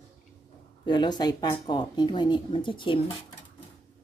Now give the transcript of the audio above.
เผื่อเราใส่ปลากรอบนี้ด้วยนี่มันจะเค็ม